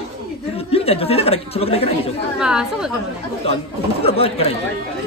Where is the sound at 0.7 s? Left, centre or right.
Centre.